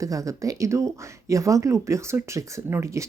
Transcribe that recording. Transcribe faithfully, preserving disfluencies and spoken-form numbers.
ಮೆತ್ತಗಾಗುತ್ತೆ. ಇದು ಯಾವಾಗಲೂ ಉಪಯೋಗಿಸೋ ಟ್ರಿಕ್ಸ್ ನೋಡಿ. ಎಷ್ಟು.